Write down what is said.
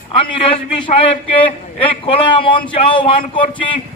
আমি রেজভী সাহেবকে এই খোলা মঞ্চে আহ্বান করছি।